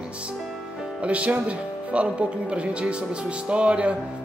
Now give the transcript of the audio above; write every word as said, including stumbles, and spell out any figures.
Alexandre, fala um pouquinho pra gente aí sobre a sua história.